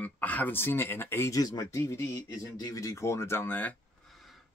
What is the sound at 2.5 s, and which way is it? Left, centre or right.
Speech, left.